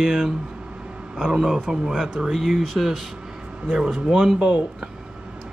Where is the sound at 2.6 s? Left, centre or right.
Centre.